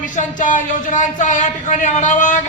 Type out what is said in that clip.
मिशनच्या योजनांचा या ठिकाणी आढावा.